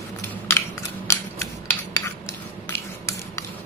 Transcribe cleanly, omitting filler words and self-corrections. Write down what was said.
(no speech)